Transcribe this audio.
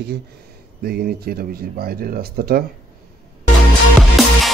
দেখিয়ে নিচ্ছি এটা বিচের বাইরের রাস্তাটা।